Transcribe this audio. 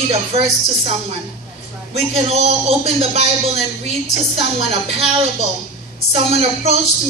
A verse to someone. We can all open the Bible and read to someone a parable. Someone approached